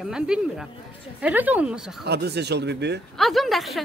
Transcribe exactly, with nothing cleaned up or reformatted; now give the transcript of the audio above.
Mən bilmirəm. Elə də olmaz axı. Adınız necə oldu bibi? Adım Dəxşən.